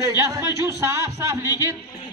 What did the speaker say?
یتھ منٛز چھُ صاف صاف لیکھِتھ۔